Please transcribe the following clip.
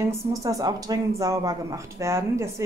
Muss das auch dringend sauber gemacht werden. Deswegen